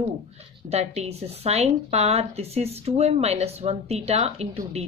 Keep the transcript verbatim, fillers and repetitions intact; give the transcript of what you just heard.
That is sine power, this is two m minus one theta into d.